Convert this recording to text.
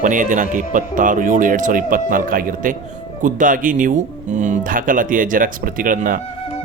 ಕೊನೆಯ ದಿನಾಂಕ 26/7/2024 ಆಗಿರುತ್ತೆ. ಖುದ್ದಾಗಿ ನೀವು ದಾಖಲಾತಿಯ ಜೆರಾಕ್ಸ್ ಪ್ರತಿಗಳನ್ನು.